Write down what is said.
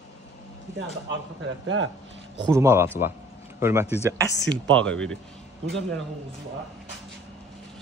Bir dənə də arxa tərəfdə xurma ağacı var. Hörmətli izləyicilər, əsl bağ evidir. Burada bir dənə hovuzu var.